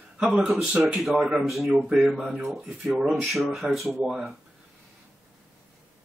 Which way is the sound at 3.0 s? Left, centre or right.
Centre.